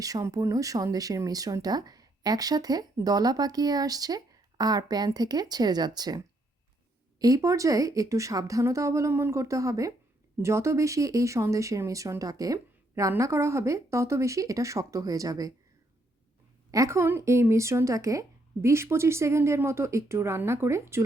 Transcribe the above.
সম্পূর্ণ সন্দেশের মিশ্রণটা একসাথে দলা পাকিয়ে আসছে আর প্যান থেকে ছেড়ে যাচ্ছে। এই পর্যায়ে একটু সাবধানতা অবলম্বন করতে হবে। যত বেশি এই সন্দেশের মিশ্রণটাকে রান্না করা হবে তত বেশি এটা শক্ত হয়ে যাবে। এখন এই মিশ্রণটাকে 20-25 সেকেন্ডের মতো একটু রান্না করে চুলা